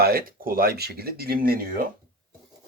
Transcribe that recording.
Gayet kolay bir şekilde dilimleniyor.